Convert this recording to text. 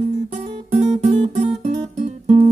(no speech)